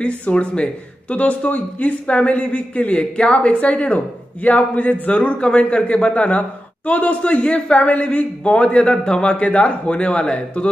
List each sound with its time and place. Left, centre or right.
0.0 s speech: left